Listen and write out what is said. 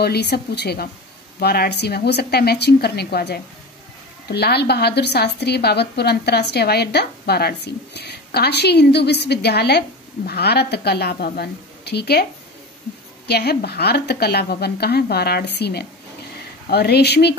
सब पूछेगा वाराणसी में, हो सकता है मैचिंग करने को आ जाए। तो लाल बहादुर शास्त्री बाबतपुर अंतर्राष्ट्रीय हवाई अड्डा वाराणसी। काशी हिंदू विश्वविद्यालय भारत कला भवन, ठीक है, क्या है? भारत कला भवन कहाँ है? वाराणसी में। और रेशमी